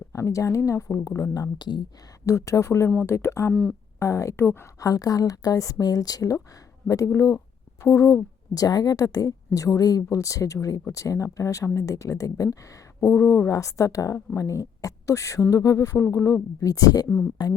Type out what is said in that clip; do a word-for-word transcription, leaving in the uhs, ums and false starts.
আমি জানি না ফুলগুলোর নাম কি, ধুতরা ফুলের মতো একটু আম, একটু হালকা হালকা স্মেল ছিল, বাট এগুলো পুরো জায়গাটাতে ঝরেই বলছে ঝরেই পড়ছে। আপনারা সামনে দেখলে দেখবেন পুরো রাস্তাটা মানে এত সুন্দরভাবে ফুলগুলো বিছে, আই.